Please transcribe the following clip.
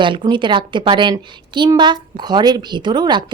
ব্যালকনিতে রাখতে পারেন কিংবা ঘরের ভেতরেও রাখতে।